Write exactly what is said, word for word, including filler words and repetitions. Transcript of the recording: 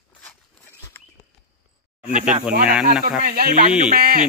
นี่เป็นผลงานนะครับที่ทีม